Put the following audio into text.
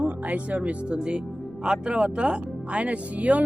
ఐశ్వర్యం ఇస్తుంది. ఆ తర్వాత ఆయన సీయోను.